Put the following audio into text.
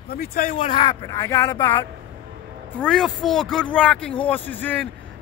Let me tell you what happened. I got about 3 or 4 good rocking horses in.